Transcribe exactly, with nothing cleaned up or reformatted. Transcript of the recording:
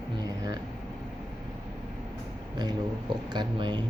นี่ฮะ ไม่รู้โฟกัสไหม